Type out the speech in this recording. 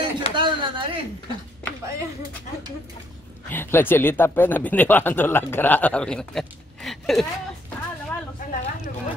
Chutado en la nariz. La Chelita apenas viene bajando la grada. Mira. A lavarlos.